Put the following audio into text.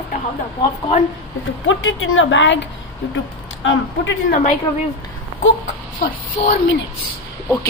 To have the popcorn, you have to put it in the bag, you have to put it in the microwave, cook for 4 minutes. Okay.